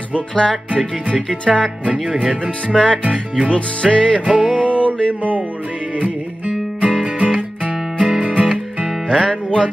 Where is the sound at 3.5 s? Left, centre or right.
Left.